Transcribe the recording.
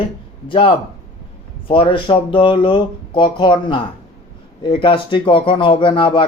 জাব। পরের শব্দ হলো কখন না, এই কাজটি কখন হবে না বা।